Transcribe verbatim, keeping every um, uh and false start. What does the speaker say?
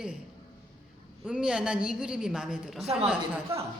은미야, 난 이 그림이 마음에 들어. 무사 마음에 한라산. 들까?